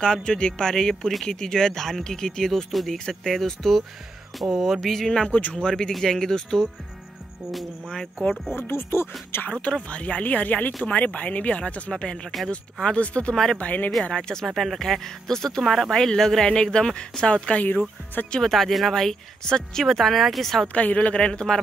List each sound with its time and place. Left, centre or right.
0.0 s speech: centre
5.3 s speech: left
5.6 s speech: centre
8.5 s speech: left
9.5 s speech: left
14.1 s speech: centre
14.4 s speech: centre; by 17.6 s left
17.6 s speech: left
18.5 s speech: centre
20.6 s speech: left